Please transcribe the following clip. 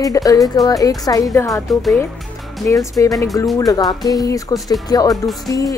एक साइड हाथों पे नेल्स पे मैंने ग्लू लगा के ही इसको स्टिक किया और दूसरी